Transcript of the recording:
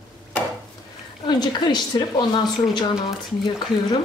Önce karıştırıp ondan sonra ocağın altını yakıyorum.